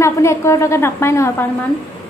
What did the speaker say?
আপুনি 1 কৰোৰ টকা নাপায় নহয় পাৰ মান্থ।